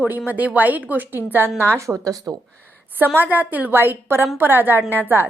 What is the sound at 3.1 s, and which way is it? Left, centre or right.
A woman's voice, right.